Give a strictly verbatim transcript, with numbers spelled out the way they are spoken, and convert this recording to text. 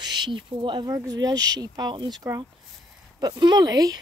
Sheep or whatever, because we had sheep out on this ground. But Molly.